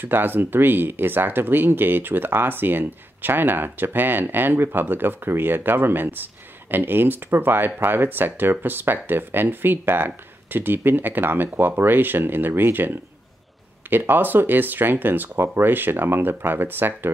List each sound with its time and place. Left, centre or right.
0.0 s speech: right